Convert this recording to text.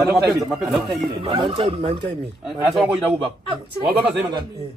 Mapedza, mapedza. Mantaimira. Asi wangoida kuba. Waba mazai mangani?